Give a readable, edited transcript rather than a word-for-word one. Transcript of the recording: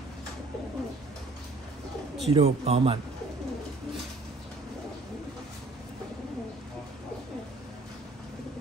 肌肉饱满。